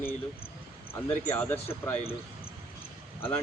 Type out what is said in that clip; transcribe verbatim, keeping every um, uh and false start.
అందరికీ ఆదర్శప్రాయులు. అలాంటి.